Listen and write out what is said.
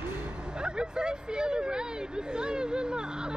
We face the other way. The sun is in my eye.